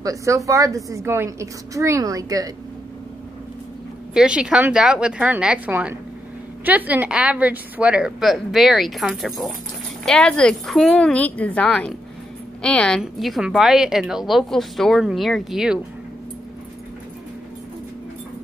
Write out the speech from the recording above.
But so far, this is going extremely good. Here she comes out with her next one. Just an average sweater, but very comfortable. It has a cool, neat design, and you can buy it in the local store near you.